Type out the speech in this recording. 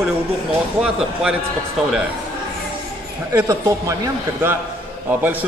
Более удобного хвата палец подставляем. Это тот момент, когда большой